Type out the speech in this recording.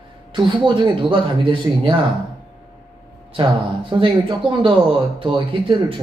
두 후보 중에 누가 답이 될 수 있냐? 자, 선생님이 조금 더 힌트를.